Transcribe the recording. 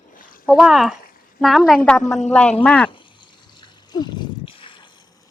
เพราะว่าน้ำแรงดันมันแรงมาก